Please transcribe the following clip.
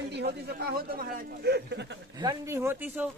रंडी होती सो का होतो महाराज? रंडी होती सो।